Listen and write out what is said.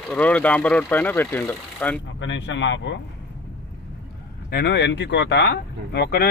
Road దాంబర్ road పైన పెట్టిండు. ఒక్క నిమిషం మాపు, నేను వెనక్కి కోత ఒక్క.